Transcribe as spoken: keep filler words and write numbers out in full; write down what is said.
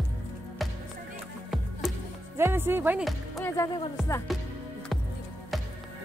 जय मसीह बहिनी, उहाँ जाँदै गर्नुहोस् ल।